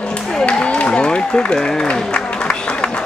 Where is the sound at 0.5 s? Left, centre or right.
Left.